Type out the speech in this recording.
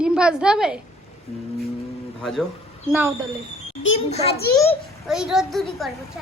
ডিম ভাজতে হবে? ভাজো। নাও তাহলে। ডিম ভাজি, ওই রোদ্দুরি করবো।